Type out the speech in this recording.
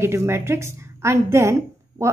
Negative matrix, and then